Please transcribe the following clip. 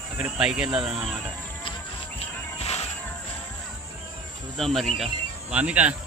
అక్కడ పైకి వెళ్ళాలన్నమాట. చూద్దాం మరి ఇంకా. వామిక.